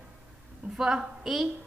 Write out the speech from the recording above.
V, I.